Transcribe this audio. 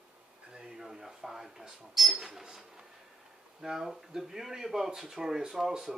And there you go, you have 5 decimal places. Now, the beauty about Sertorius also